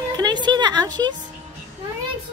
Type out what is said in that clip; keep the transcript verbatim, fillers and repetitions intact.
Can I see the ouchies?